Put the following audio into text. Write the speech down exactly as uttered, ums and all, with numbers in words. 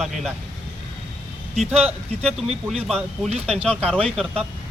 लागलेला आहे. तिथं तिथे तुम्ही पोलीस बा पोलीस त्यांच्यावर कारवाई करतात.